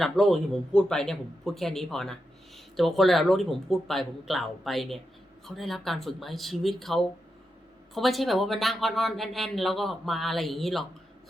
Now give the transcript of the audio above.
ดับโลกที่ผมพูดไปเนี่ยผมพูดแค่นี้พอนะ แต่ว่าคนระดับโลกที่ผมพูดไปผมกล่าวไปเนี่ยเขาได้รับการฝึกมาชีวิตเขา ไม่ใช่แบบว่ามานั่งอ้อนๆแอนๆแล้วก็มาอะไรอย่างนี้หรอก